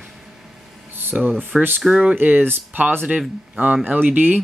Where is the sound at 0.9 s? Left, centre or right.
Right.